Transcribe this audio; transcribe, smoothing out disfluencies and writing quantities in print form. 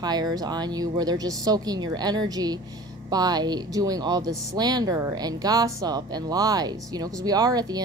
On you, where they're just soaking your energy by doing all this slander and gossip and lies, you know, because we are at the